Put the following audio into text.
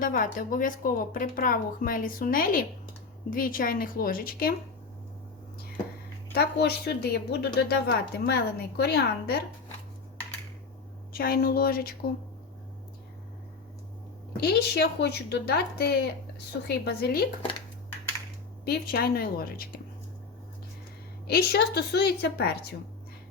Додавати обов'язково приправу хмелі сунелі 2 чайних ложечки. Також сюди буду додавати мелений коріандр, чайну ложечку. І ще хочу додати сухий базилік, пів чайної ложечки. І що стосується перцю.